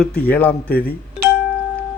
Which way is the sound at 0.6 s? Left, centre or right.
Left.